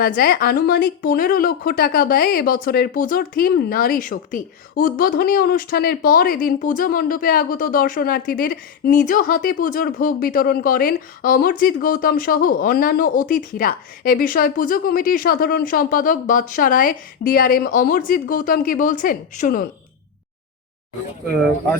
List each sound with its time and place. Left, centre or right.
0.0 s speech: left